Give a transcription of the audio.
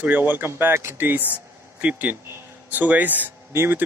Welcome back, days 15. So guys, নিয়মিত।